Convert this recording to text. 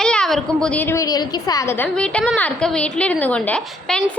എല്ലാവർക്കും പുതിയൊരു വീഡിയോയിലേക്ക് സ്വാഗതം. വീട്ടമ്മമാർക്ക് വീട്ടിലിരുന്നു കൊണ്ട് പെൻസിൽ